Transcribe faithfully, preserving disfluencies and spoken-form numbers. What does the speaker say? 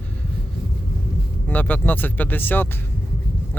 На п'ятнадцять п'ятдесят.